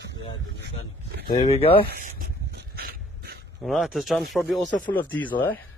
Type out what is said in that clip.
Yeah, the mechanic. There we go. Alright, this drum's probably also full of diesel, eh?